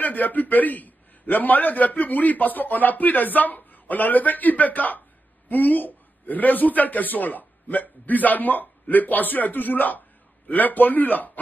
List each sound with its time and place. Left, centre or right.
0.0 s a man's voice: left